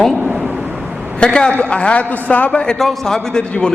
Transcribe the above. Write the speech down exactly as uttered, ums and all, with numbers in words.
হেকায়াত হায়াতুস সাহাবা, এটাও সাহাবিদের জীবনী।